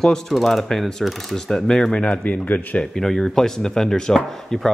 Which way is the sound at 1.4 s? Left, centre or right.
Centre.